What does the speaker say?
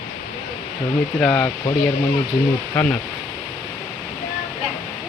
તો મિત્ર, આ ખોડિયારમાંનું જૂનું સ્થાનક.